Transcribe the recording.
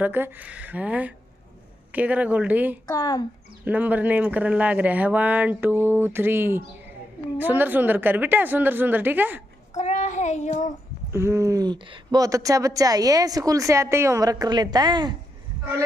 हैं? क्या करे गोल्डी? काम। नंबर नेम करन लाग रहा है। 1 2 3। सुंदर सुंदर कर बेटा, सुंदर सुंदर, ठीक है? करा है यो। बहुत अच्छा बच्चा है ये, स्कूल से आते ही होमवर्क कर लेता है।